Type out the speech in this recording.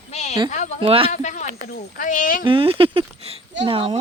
แม่เขาบอกว่าเขาไปห่อนกระดูกเขาเอง หนาว.